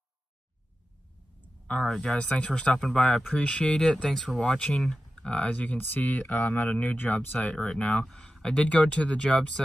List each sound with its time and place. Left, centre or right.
1.7 s speech: centre
5.9 s speech: left
7.0 s speech: left
8.0 s speech: centre